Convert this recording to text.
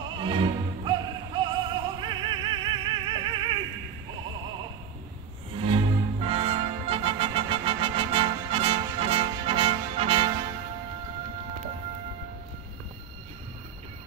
(no speech)